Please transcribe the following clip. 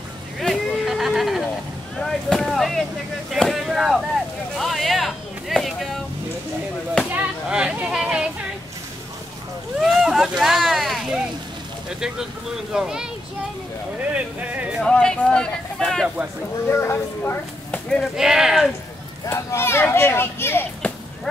Strike her out. Oh yeah, there you go. Yeah. All right. Hey. Woo, all right. Yeah, take those balloons home. Yeah. Okay, Slugger, come on. Back up, Wesley. Get it, yeah. Get it.